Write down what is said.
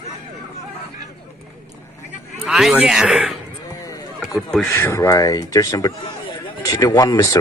Yeah. A good push right. Jersey number 21, Mr.